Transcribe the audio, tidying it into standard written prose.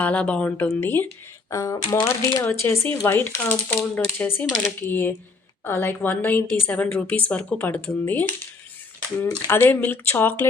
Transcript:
చాలా బాగుంటుంది. మార్బియా వచ్చేసి వైట్ కాంపౌండ్ వచ్చేసి మనకి లైక్ 197 రూపీస్ వరకు పడుతుంది. అదే మిల్క్ చాక్లెట్.